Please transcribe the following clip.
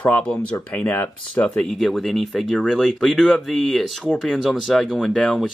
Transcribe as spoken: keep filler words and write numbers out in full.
problems or paint app stuff that you get with any figure, really. But you do have the scorpions on the side going down, which